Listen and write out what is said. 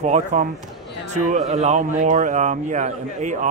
Qualcomm to allow more an AI.